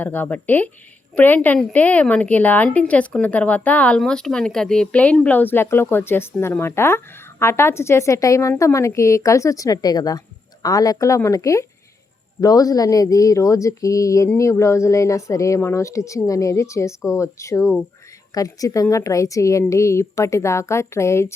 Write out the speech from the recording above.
కాబట్టి ఇప్పుడు ఏంటంటే మనకి ఇలా అంటించేసుకున్న తర్వాత ఆల్మోస్ట్ మనకి అది ప్లెయిన్ బ్లౌజ్ లెక్కలోకి వచ్చేస్తుంది అనమాట. అటాచ్ చేసే టైం అంతా మనకి కలిసి వచ్చినట్టే కదా. ఆ లెక్కలో మనకి బ్లౌజులు అనేది రోజుకి ఎన్ని బ్లౌజులైనా సరే మనం స్టిచ్చింగ్ అనేది చేసుకోవచ్చు. ఖచ్చితంగా ట్రై చేయండి. ఇప్పటిదాకా ట్రై.